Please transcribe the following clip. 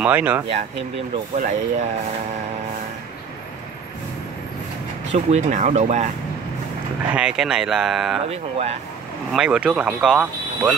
Mới nữa. Dạ, thêm viêm ruột với lại xuất huyết não độ 3. Hai cái này là mới biết hôm qua. Mấy bữa trước là không có. Bữa.